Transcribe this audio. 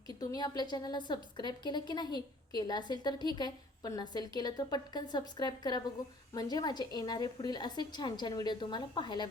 की तुम्ही आपल्या चॅनलला सबस्क्राईब केलं की नाही? केलं असेल तर ठीक आहे, पण नसेल केलं तर पटकन सबस्क्राईब करा बघू, म्हणजे माझे येणारे पुढील असेच छान छान व्हिडिओ तुम्हाला पाहायला.